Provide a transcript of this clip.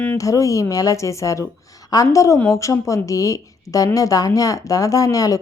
అందరూ ఈ మేళా చేశారు. అందరూ మోక్షం పొంది ధనధాన్యాలు.